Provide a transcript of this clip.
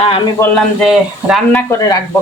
আমি বললাম যে রান্না করে রাখবো।